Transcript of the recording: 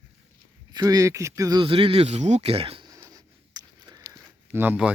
Чую якісь підозрілі звуки на базі.